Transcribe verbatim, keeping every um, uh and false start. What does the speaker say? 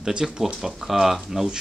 До тех пор, пока научные